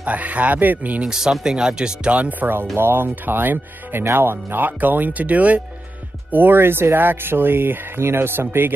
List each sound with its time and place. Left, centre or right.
0.0 s speech: right
1.0 s speech: centre
2.0 s speech: right
6.3 s speech: right